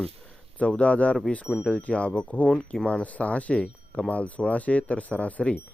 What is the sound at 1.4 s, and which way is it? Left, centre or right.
Speech, centre.